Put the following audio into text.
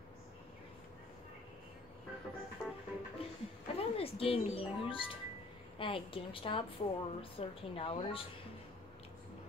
I found this game used at GameStop for $13.